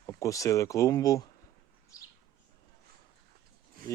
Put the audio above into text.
Обкосили клумбу.